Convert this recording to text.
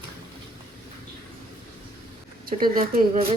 সেটা দেখো এইভাবে।